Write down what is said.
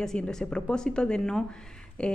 haciendo ese propósito de no